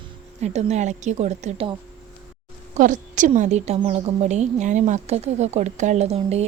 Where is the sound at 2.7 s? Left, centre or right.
Right.